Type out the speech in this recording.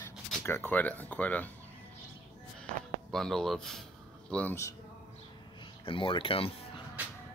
We've got quite a bundle of blooms and more to come.